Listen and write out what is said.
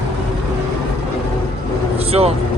Все.